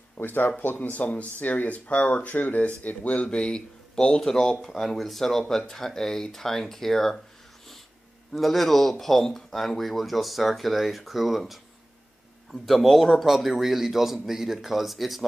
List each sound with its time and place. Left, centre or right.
0.2 s speech: left; by 7.2 s centre
8.3 s speech: centre
12.6 s speech: centre